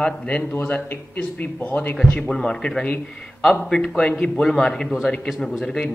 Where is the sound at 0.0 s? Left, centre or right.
Centre.